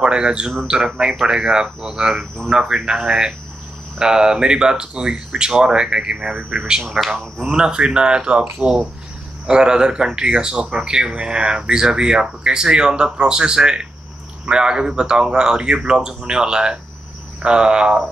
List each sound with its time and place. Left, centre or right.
0.0 s speech: right
6.3 s a man's voice: right
7.0 s speech: centre